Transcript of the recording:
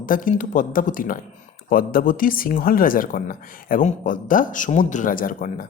কিন্তু পদ্মাবতী নয়, পদ্মাবতী সিংহল রাজার কন্যা এবং পদ্মা সমুদ্র রাজার কন্যা।